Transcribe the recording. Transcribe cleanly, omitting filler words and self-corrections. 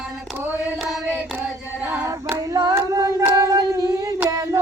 કોઈ લાવે ગજરા. મહિલા મંડળની બહેનો.